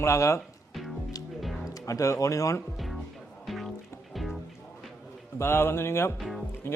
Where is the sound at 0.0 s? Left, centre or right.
Left.